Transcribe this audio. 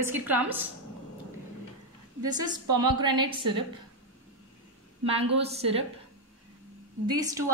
Biscuit crumbs. This is pomegranate syrup, mango syrup. These two